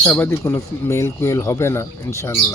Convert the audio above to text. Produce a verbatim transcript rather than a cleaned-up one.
আশাবাদী কোনো মেল কোয়েল হবে না ইনশাল্লাহ।